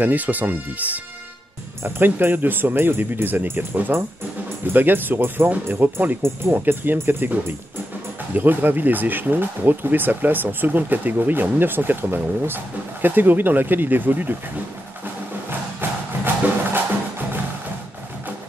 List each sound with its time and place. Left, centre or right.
0.0 s speech: right